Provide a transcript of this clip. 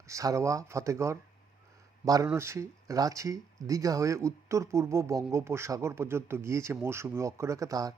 সারোয়া, ফতেগড়, বারাণসী, রাঁচি, দীঘা হয়ে উত্তর পূর্ব বঙ্গোপসাগর পর্যন্ত গিয়েছে মৌসুমী অক্ষরেখা। তার।